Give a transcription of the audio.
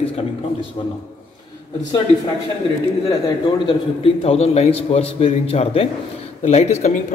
Is coming from this one now. This is a diffraction grating is there, as I told you, there are 15,000 lines per square inch are there. The light is coming from